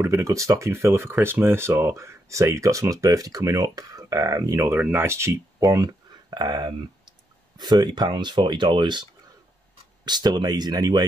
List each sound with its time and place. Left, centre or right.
0.0 s speech: right
5.6 s speech: right
10.0 s speech: right